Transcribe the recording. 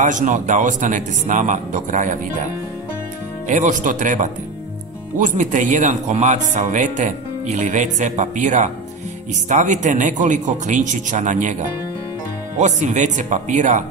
Važno da ostanete s nama do kraja videa. Evo što trebate. Uzmite jedan komad salvete ili WC papira i stavite nekoliko klinčića na njega. Osim WC papira,